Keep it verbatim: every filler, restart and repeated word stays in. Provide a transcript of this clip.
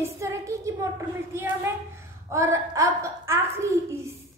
इस तरह की, की मोटर मिलती है हमें। और अब आखिरी।